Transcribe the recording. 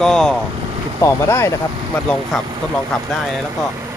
ก็ติดต่อมาได้นะครับ มาลองขับทดลองขับได้แล้วก็